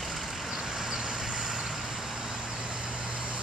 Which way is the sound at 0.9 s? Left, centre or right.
Centre.